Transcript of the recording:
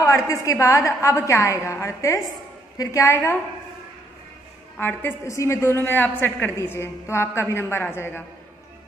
38 के बाद अब क्या आएगा? 38, फिर क्या आएगा? 38, उसी में दोनों में आप सेट कर दीजिए तो आपका भी नंबर आ जाएगा।